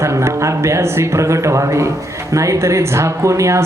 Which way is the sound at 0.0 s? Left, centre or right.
Right.